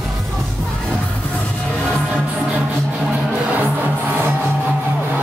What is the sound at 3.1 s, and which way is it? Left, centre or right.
Music, right.